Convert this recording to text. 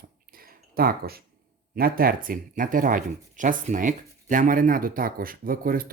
Також на терці натираю часник. Для маринаду також використовую.